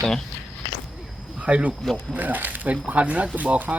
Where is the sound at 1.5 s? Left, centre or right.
Right.